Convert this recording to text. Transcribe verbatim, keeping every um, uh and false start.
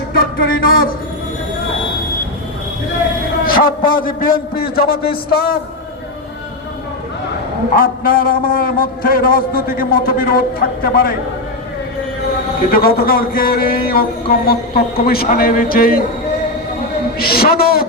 Doctor Yunus, সববাজ BNP, জামাতে ইসলাম, আপনার আমার মধ্যে রাজনৈতিক মতবিরোধ থাকতে পারে, কিন্তু গতকালকের এই ঐক্যমত্য কমিশনের যেই সনদ।